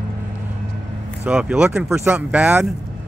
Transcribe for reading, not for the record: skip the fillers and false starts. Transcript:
So if you're looking for something bad,